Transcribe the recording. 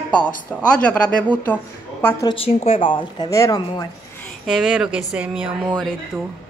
A posto, oggi avrà bevuto 4-5 volte, vero amore? È vero che sei il mio amore tu.